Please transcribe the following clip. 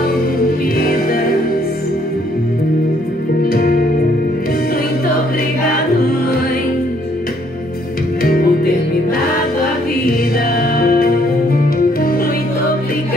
Dormidas. Muito obrigado, mãe, por ter me dado a vida. Muito obrigado.